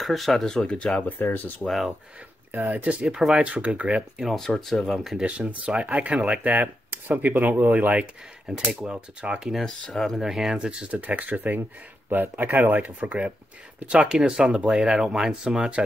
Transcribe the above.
Kershaw does a really good job with theirs as well. It provides for good grip in all sorts of conditions. So I kind of like that. Some people don't really like and take well to chalkiness in their hands. It's just a texture thing, but I kind of like it for grip. The chalkiness on the blade, I don't mind so much.